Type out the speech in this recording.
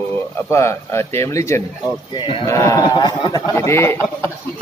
apa, TM Legend. Oke. Nah, jadi.